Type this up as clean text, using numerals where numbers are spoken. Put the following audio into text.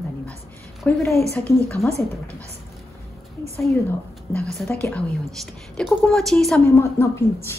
なります。これぐらい先にかませておきます。左右の長さだけ合うようにして、でここも小さめのピンチ。